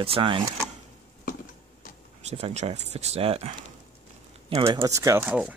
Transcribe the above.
Signed. See if I can try to fix that. Anyway, let's go. Oh.